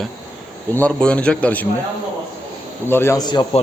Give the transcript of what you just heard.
Bunlar boyanacaklar şimdi. Bunlar yan siyah.